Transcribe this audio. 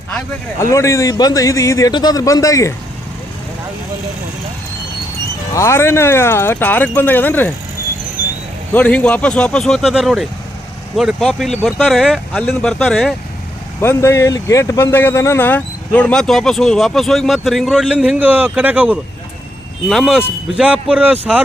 ಅಲ್ಲಿ ನೋಡಿ, ಇದು ಬಂದು ಇದು ಎಷ್ಟೊತ್ತಾದ್ರೂ ಬಂದಾಗಿ ಆರೇನ ಅಟ್ 6ಕ್ಕೆ ಬಂದಾಗ್ಯದನ್ರಿ. ನೋಡಿ, ಹಿಂಗೆ ವಾಪಸ್ ವಾಪಸ್ ಹೋಗ್ತಾ ಇದಾರೆ ನೋಡಿ. ನೋಡಿ ಪಾಪ, ಇಲ್ಲಿ ಬರ್ತಾರೆ, ಅಲ್ಲಿಂದ ಬರ್ತಾರೆ, ಬಂದ ಇಲ್ಲಿ ಗೇಟ್ ಬಂದಾಗ್ಯದನ ನೋಡಿ, ಮತ್ತೆ ವಾಪಸ್ ಹೋಗೋದು, ವಾಪಸ್ ಹೋಗಿ ಮತ್ತೆ ರಿಂಗ್ ರೋಡ್ಲಿಂದ ಹಿಂಗೆ ಕಡೆಗೆ ಹೋಗೋದು. ನಮ್ಮ ಬಿಜಾಪುರ.